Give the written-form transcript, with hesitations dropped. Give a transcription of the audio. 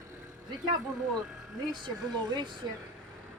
Життя було нижче, було вище.